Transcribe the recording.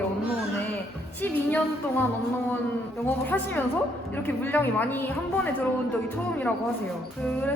언노운에 12년 동안 언노운 영업을 하시면서 이렇게 물량이 많이 한 번에 들어온 적이 처음이라고 하세요.